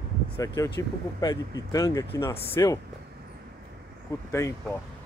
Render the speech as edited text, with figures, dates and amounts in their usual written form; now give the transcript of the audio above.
Esse aqui é o típico pé de pitanga que nasceu com o tempo, ó.